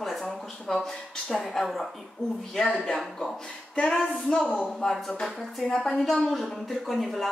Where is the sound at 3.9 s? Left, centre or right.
Centre.